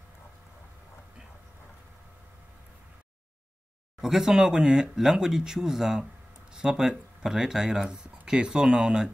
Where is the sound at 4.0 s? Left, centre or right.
Centre.